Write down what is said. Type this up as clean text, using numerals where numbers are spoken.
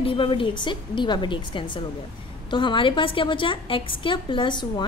D by dx से d by dx cancel हो गया, तो हमारे पास क्या बचा, x square plus 1।